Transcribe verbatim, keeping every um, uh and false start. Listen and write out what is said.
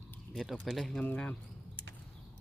เด็ดออกไปเลยงามๆ